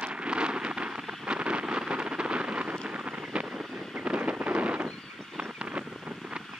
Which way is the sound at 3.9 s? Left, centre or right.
Right.